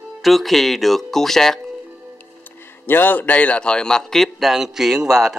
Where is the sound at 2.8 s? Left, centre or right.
Left.